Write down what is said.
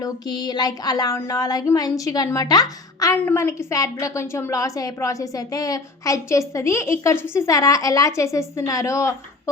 వాళ్ళకి లైక్ అలా ఉన్న వాళ్ళకి మంచిగా అనమాట. అండ్ మనకి ఫ్యాట్ కూడా కొంచెం లాస్ అయ్యే ప్రాసెస్ అయితే హెల్ప్ చేస్తుంది. ఇక్కడ చూసేసారా ఎలా చేసేస్తున్నారో.